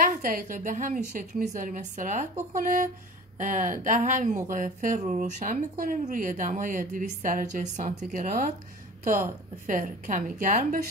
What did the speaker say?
10 دقیقه به همین شکل می‌ذاریم استراحت بکنه. در همین موقع فر رو روشن می‌کنیم روی دمای 200 درجه سانتیگراد تا فر کمی گرم بشه.